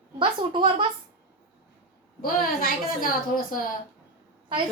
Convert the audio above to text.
बस उठवर बस. बस ऐकायला जावा थोडस.